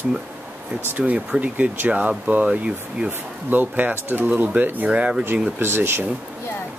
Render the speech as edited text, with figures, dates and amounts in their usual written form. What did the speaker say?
It's doing a pretty good job. You've low passed it a little bit, and you're averaging the position. Yeah.